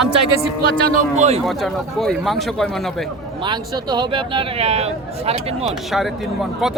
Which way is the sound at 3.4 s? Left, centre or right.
Centre.